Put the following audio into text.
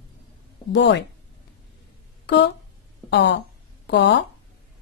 Boy. K, O, K.